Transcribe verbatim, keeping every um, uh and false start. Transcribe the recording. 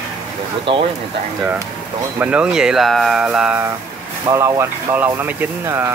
Rồi buổi tối thì người ta ăn. Dạ. Buổi tối. Mình nướng vậy là là bao lâu anh? Bao lâu nó mới chín?